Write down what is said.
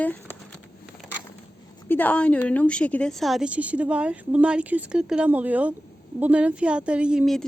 Bir de aynı ürünün bu şekilde sade çeşidi var. Bunlar 240 gram oluyor. Bunların fiyatları 27.